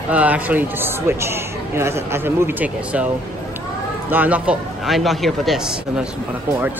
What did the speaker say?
Actually, just switch, you know, as a movie ticket. So no, I'm not here for this. I'm not bored.